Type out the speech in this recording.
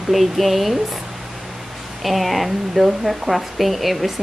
Play games and do her crafting every single.